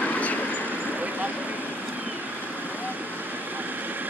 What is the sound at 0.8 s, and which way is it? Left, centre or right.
Vehicle, right.